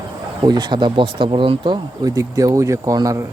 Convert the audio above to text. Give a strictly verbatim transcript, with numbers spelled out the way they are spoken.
ওই যে সাদা বস্তা পর্যন্ত, ওই দিক দিয়ে ওই যে কর্নার।